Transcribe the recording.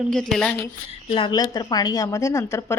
घेतलेलं आहे. लागलं तर पाणी यामध्ये नंतर परत.